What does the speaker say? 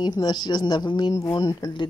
Even though she doesn't have a mean bone in her little.